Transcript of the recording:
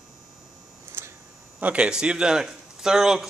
Okay, so you've done a thorough